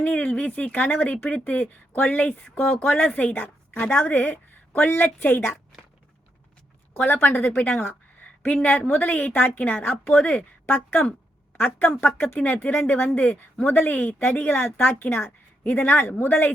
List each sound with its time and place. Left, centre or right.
0.1 s speech: left
7.0 s a woman's voice: left
7.8 s a sound: left
8.6 s speech: left
10.8 s a woman's voice: left